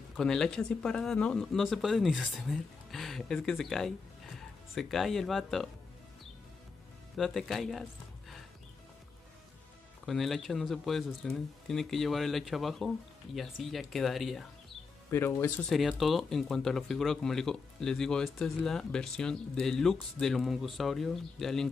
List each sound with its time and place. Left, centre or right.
0.2 s speech: centre
7.2 s speech: centre
10.0 s speech: centre